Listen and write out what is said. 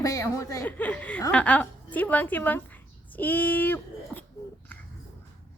ไม่เอาใจ เอาเอาชิมเบิ้งชิมเบิ้งชิม